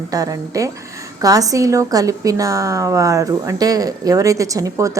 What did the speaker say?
అంటారంటే కాశీలో కలిపిన వారు అంటే ఎవరైతే చనిపోతారో.